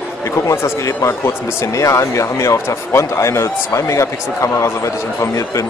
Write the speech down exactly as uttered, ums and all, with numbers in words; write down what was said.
Wir gucken uns das Gerät mal kurz ein bisschen näher an. Wir haben hier auf der Front eine zwei Megapixel Kamera, soweit ich informiert bin.